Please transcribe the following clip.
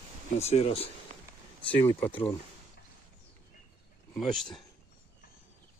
На цей раз цілий патрон. Бачите?